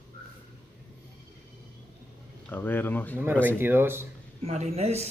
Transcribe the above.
A ver, no. Número 22. Marinés.